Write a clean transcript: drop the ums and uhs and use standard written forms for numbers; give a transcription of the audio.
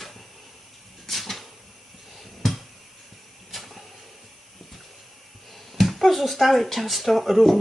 Pozostałe ciasto również.